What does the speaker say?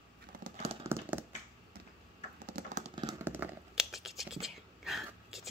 Kitty, kitty, kitty.